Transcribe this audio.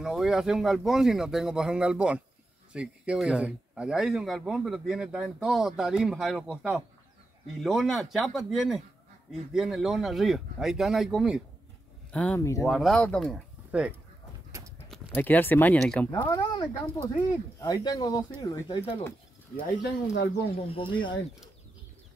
No voy a hacer un galpón si no tengo para hacer un galpón. Sí, ¿qué voy a hacer? Allá hice un galpón, pero tiene también todo tarimbas a los costados. Y lona, chapa tiene. Y tiene lona arriba. Ahí están, ahí comida. Ah, mira. Guardado también. Sí. Hay que darse maña en el campo. No, no, en el campo sí. Ahí tengo dos silos, y ahí está el otro. Y ahí tengo un galpón con comida adentro.